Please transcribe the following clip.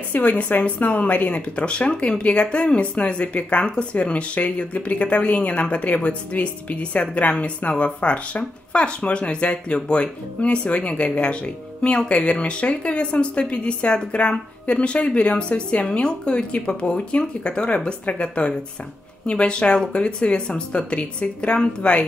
Сегодня с вами снова Марина Петрушенко, и мы приготовим мясную запеканку с вермишелью. Для приготовления нам потребуется 250 грамм мясного фарша. Фарш можно взять любой, у меня сегодня говяжий. Мелкая вермишелька весом 150 грамм. Вермишель берем совсем мелкую, типа паутинки, которая быстро готовится. Небольшая луковица весом 130 грамм, 2